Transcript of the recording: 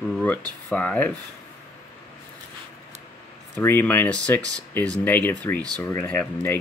Root 5. 3 minus 6 is negative 3, so we're going to have